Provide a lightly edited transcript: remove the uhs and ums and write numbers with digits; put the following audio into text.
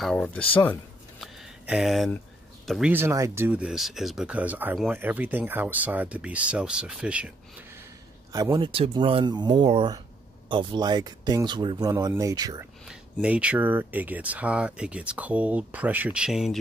Power of the sun. And the reason I do this is because I want everything outside to be self-sufficient. I want it to run more of like things would run on nature. Nature, it gets hot, it gets cold, pressure changes.